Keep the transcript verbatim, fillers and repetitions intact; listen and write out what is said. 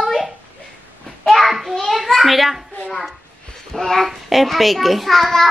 Mira. Es Peque.